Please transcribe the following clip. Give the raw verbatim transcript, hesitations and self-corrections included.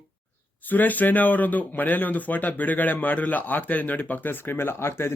ಸುರೇಶ್ ರೈನಾ ಅವರೊಂದು ಮನೆಯಲ್ಲಿ ಒಂದು ಫೋಟೋ ಬಿಡುಗಡೆ ಮಾಡಿರಲ್ಲ, ಆಗ್ತಾ ಇದೆ ನೋಡಿ, ಪಕ್ಕದ ಸ್ಕ್ರೀನ್ ಮೇಲೆ ಆಗ್ತಾ ಇದೆ.